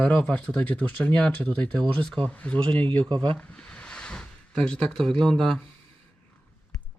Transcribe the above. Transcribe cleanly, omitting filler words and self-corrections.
Tutaj gdzie tu uszczelniacze, tutaj te łożysko, złożenie igiełkowe. Także tak to wygląda.